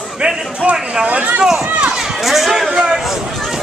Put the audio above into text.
Minute 20 now, let's go. Good right.